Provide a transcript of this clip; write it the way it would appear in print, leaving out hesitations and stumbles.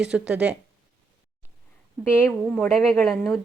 ಬೇವು ಮೊಡವೆಗಳನ್ನು.